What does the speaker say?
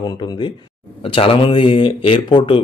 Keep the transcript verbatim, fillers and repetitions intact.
ఉంటుంది. చాలామంది ఎయిర్పోర్ట్.